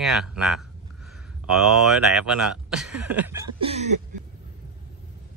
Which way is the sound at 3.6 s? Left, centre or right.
Centre.